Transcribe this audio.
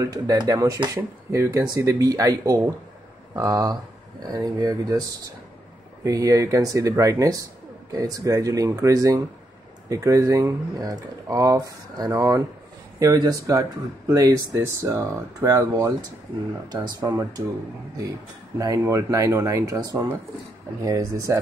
Demonstration. Here you can see the BIO, and here you can see the brightness. Okay, it's gradually increasing, decreasing, off and on. Here we just got to replace this 12 volt transformer to the 9 volt 909 transformer, and here is this.